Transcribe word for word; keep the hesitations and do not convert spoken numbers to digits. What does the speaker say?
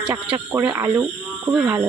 চাকচাক করে আলু, খুবই ভালো।